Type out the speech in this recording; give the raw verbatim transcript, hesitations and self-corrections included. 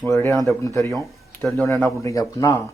உங்களுக்கு ரெடி ஆனது எப்படின்னு தெரியும். தெரிஞ்சோடனே என்ன பண்ணுறீங்க அப்படின்னா.